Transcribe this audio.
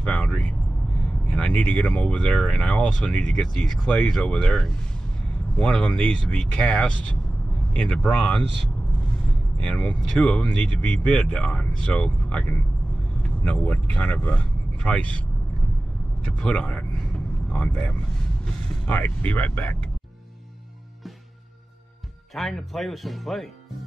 Foundry, and I need to get them over there, and I also need to get these clays over there. And one of them needs to be cast into bronze, and two of them need to be bid on, so I can know what kind of a price to put on it, on them. All right, be right back. Time to play with some clay.